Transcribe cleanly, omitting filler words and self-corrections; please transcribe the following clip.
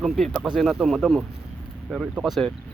Tatlong pita kasi na to, madam, oh. Pero ito kasi,